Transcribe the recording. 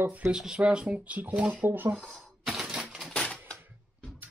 Flæskesvær, sådan nogle 10 kroners poser.